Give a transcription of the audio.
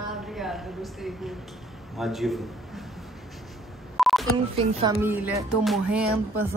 Ah, obrigada, gostei do look. Uma diva. Enfim, família, tô morrendo, passando.